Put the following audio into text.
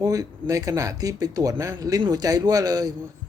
ในขณะที่ไปตรวจนะ ลิ้นหัวใจรั่วเลย